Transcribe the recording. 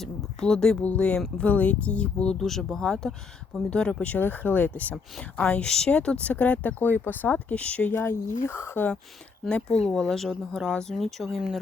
Плоди були великі, їх було дуже багато, помідори почали хилитися. А ще тут секрет такої посадки, що я їх не полола жодного разу, нічого їм не